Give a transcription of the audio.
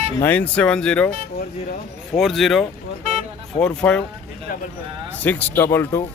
970 40 405 622.